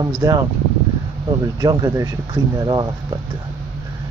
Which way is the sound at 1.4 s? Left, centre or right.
Centre.